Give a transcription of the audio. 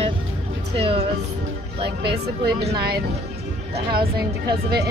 Too, was like basically denied the housing because of it.